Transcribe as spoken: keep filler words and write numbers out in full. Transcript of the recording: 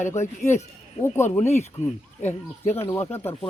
আরে কয় কি, এস ও করবো না স্কুল, সেখানে বসা তারপর।